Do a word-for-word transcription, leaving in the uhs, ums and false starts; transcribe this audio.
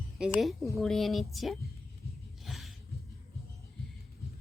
এই যে গুঁড়িয়ে নিচ্ছে।